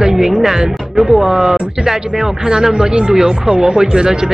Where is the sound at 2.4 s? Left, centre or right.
Right.